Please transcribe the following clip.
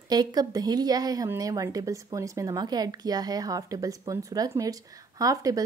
1 cup दही लिया है हमने, 1 टेबल स्पून इसमें नमक ऐड किया है, half table spoon सुरख मिर्च, हाफ टेबल।